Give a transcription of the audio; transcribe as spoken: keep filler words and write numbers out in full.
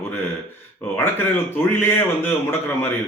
ஒரு வழக்கறிஞர் தொழிலையே வந்து முடக்கிற மாதிரி.